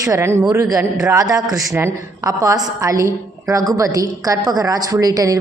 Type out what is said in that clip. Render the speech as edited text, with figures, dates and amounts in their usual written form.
ஈஸ்வரன், Murugan, Radhakrishnan, Abbas அலி, ரகுபதி, கற்பகராஜ் உள்ளிட்ட.